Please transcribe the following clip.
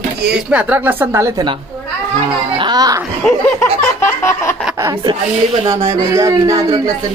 इसमें अदरक लहसुन डाले थे ना? हाँ। नहीं बनाना है भैया, बिना अदरक लहसुन।